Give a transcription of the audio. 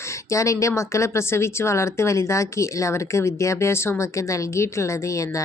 ഞാൻ എന്റെ മക്കളെ പ്രസവിച്ച് വളർത്തി വലുതാക്കി അവർക്ക് വിദ്യാഭ്യാസവുമൊക്കെ നൽകിയിട്ടുള്ളത് എന്നാണ്.